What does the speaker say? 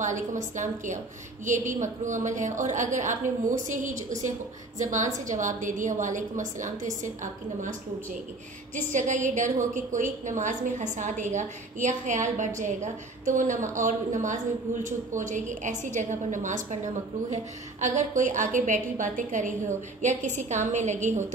वालेकुम अस्सलाम किया हो, ये भी मकरूह अमल है। और अगर आपने मुंह से ही उसे ज़बान से जवाब दे दिया वालेकुम अस्सलाम, तो इससे आपकी नमाज़ टूट जाएगी। जिस जगह ये डर हो कि कोई नमाज में हंसा देगा या ख़याल बढ़ जाएगा तो वो और नमाज में भूल चूक हो जाएगी, ऐसी जगह पर नमाज़ पढ़ना मकरूह है। अगर कोई आगे बैठी बातें कर रही हो या किसी काम में लगी हो।